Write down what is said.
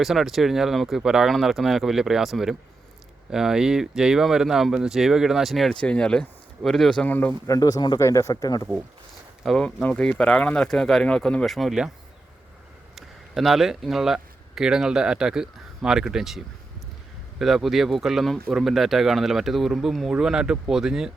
Poison അടിച്ചു കഴിഞ്ഞാൽ നമുക്ക് പരാഗണം നടക്കുന്നതിനൊക്കെ വലിയ പ്രയാസം വരും. ഈ ജൈവ മരുന്നാകുമ്പോൾ, ജൈവ കീടനാശിനി അടിച്ചു കഴിഞ്ഞാൽ ഒരു ദിവസം കൊണ്ടും 2 ദിവസം കൊണ്ടൊക്കെ അതിന്റെ എഫക്റ്റ് അങ്ങോട്ട് പോകും. അപ്പോൾ നമുക്ക് ഈ പരാഗണം നടക്കുന്ന കാര്യങ്ങളൊക്കെ ഒന്നും വിഷമമില്ല. എന്നാൽ ഇങ്ങനെയുള്ള കീടങ്ങളുടെ അറ്റാക്ക് മാറിക്കിട്ടുകയും ചെയ്യും. ഇതാ പുതിയ പൂക്കളിലൊന്നും ഉറുമ്പിന്റെ അറ്റാക്ക് കാണുന്നില്ല. മറ്റേത് ഉറുമ്പ് മുഴുവനായിട്ട് പൊതിഞ്ഞ്.